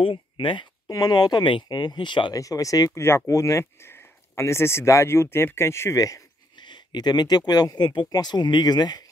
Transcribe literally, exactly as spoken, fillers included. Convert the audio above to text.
Ou, né, o manual também, com enxada. A gente vai sair de acordo, né, a necessidade e o tempo que a gente tiver. E também tem que cuidar um pouco com as formigas, né?